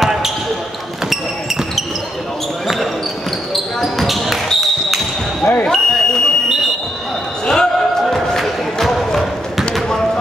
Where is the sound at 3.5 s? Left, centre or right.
Centre.